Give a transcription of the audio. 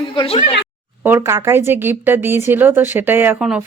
ওর কাকাই যে গিফটটা দিয়েছিল তো সেটাই এখন।